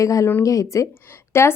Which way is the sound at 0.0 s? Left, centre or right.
Left.